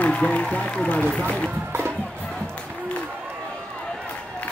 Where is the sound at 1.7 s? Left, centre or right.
Right.